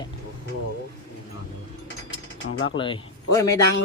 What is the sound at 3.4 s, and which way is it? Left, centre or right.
Speech, centre.